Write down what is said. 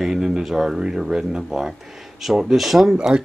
In his artery, the red and the black. So there's some.